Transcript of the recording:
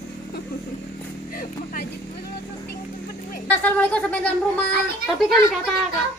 Assalamualaikum sampai dalam rumah. Tapi kan kata.